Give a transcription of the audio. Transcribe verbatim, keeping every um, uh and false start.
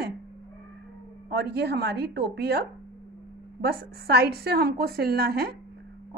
और ये हमारी टोपी अब बस साइड से हमको सिलना है।